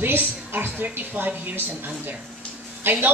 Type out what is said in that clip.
These are 35 years and under. I know.